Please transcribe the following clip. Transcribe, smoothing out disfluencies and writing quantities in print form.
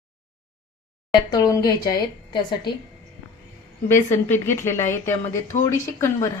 तळून घ्यायच्या आहेत. त्यासाठी बेसन पीठ घेतलेलं आहे, त्यामध्ये थोडीशी कणभर.